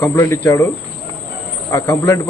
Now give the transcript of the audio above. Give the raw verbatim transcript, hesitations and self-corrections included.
Complaint ఇచ్చాడు. ఆ complaint.